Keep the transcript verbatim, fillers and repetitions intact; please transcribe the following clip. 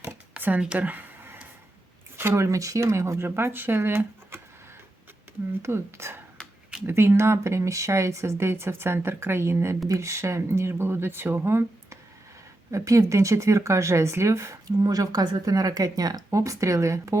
Центр. Король мечів, ми його вже бачили. М, Тут війна переміщається, здається, в центр країни більше, ніж було до цього. Південь, четвірка жезлів, може вказувати на ракетні обстріли по.